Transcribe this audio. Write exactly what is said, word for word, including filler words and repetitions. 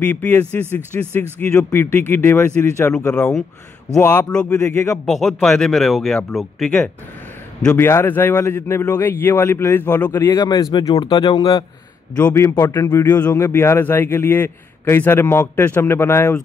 B P S C sixty six की जो PT की day wise series चालू कर रहा हूँ, वो आप लोग भी देखिएगा, बहुत फायदे में रहोगे आप लोग, ठीक है। जो बिहार एसआई वाले जितने भी लोग हैं, ये वाली प्लेलिस्ट फॉलो करिएगा, मैं इसमें जोड़ता जाऊंगा जो भी इंपॉर्टेंट वीडियोस होंगे बिहार एसआई के लिए। कई सारे मॉक टेस्ट हमने बनाए हैं।